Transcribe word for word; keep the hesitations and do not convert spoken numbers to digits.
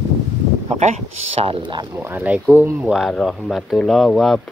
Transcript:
Oke, assalamualaikum warahmatullahi wabarakatuh.